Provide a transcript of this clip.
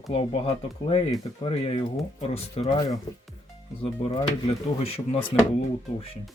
Поклав багато клею, і тепер я його розтираю, забираю для того, щоб у нас не було утовщень.